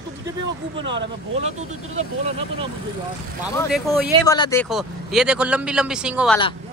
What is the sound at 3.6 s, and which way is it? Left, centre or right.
Speech, centre.